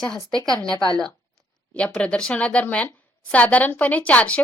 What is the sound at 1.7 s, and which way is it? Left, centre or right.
Speech, centre.